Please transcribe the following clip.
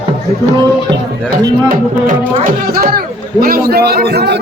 మిత్రులు.